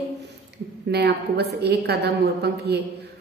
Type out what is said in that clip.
मैं आपको बस एक आधा मोरपंख ये।